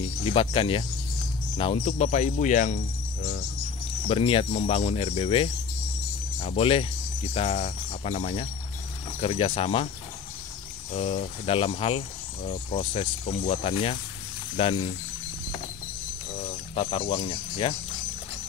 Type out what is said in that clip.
Libatkan ya. Nah, untuk Bapak Ibu yang berniat membangun RBW, nah, boleh kita kerjasama dalam hal proses pembuatannya dan tata ruangnya ya.